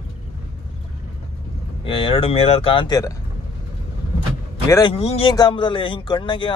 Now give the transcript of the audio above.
ಈಗ ಎರಡು mirror ಕಾಣ್ತೀರ, mirror ಹಿಂಗೆ ಹಿಂಗೆ ಕಾಂಬುದಲ್ಲ, ಹಿಂಗೆ ಕಣ್ಣಾಗೆ.